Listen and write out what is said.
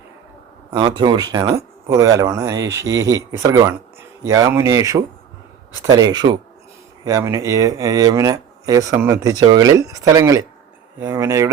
മധ്യമപുരുഷനാണ്, ഭൂതകാലമാണ്. അനൈഷീഹി വിസർഗമാണ്. യാമുനേഷു സ്ഥലേഷു, യമുനയെ സംബന്ധിച്ചവകളിൽ സ്ഥലങ്ങളിൽ, യമുനയുടെ.